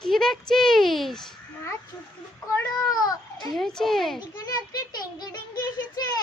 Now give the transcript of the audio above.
কি দেখছিস? মা, চুপ করো। কি হয়েছে? এখানে একটা টেঙ্গে টেঙ্গে এসেছে।